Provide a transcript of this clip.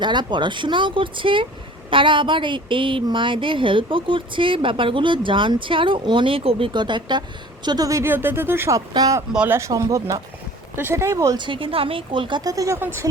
তারা পড়াশোনাও করছে, তারা আবার এই এই মায়েদের হেল্পও করছে, ব্যাপারগুলো জানছে, আরও অনেক অভিজ্ঞতা। একটা ছোটো ভিডিওতে তো সবটা বলা সম্ভব না, তো সেটাই বলছি। কিন্তু আমি কলকাতাতে যখন ছিলাম।